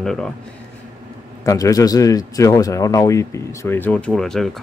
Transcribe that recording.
了啦。感觉就是最后想要捞一笔，所以就做了这个。